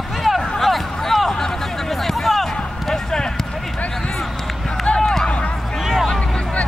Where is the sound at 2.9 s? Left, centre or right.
Left.